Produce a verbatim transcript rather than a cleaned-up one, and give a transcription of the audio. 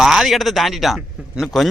பாதி இடத்த தாண்டிட்டான். இன்னும் கொஞ்சம்.